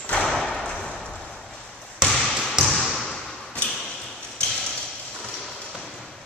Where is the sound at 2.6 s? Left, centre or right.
Centre.